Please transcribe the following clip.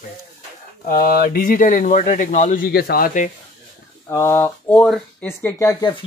Digital inverter technology के साथ है। और इसके क्या क्या।